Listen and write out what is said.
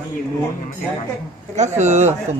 ก็คือสม